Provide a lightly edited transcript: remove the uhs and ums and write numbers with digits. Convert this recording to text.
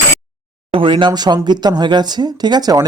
হরিনাম সংকীর্তন হয়ে গেছে, ঠিক আছে। অনেক।